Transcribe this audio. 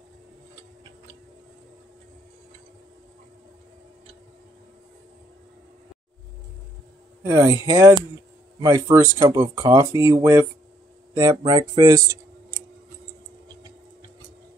I had my first cup of coffee with that breakfast.